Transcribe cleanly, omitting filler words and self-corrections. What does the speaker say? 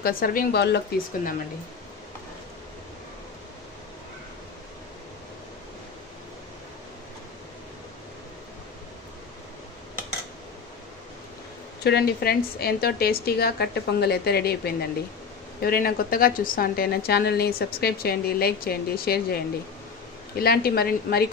ఒక సర్వింగ్ బౌల్లోకి తీసుకుందామండి. చూడండి ఫ్రెండ్స్, ఎంతో టేస్టీగా కట్టె పొంగల్ అయితే రెడీ అయిపోయిందండి. ఎవరైనా కొత్తగా చూస్తా ఉంటే నా ఛానల్ని సబ్స్క్రైబ్ చేయండి, లైక్ చేయండి, షేర్ చేయండి. ఇలాంటి మరి.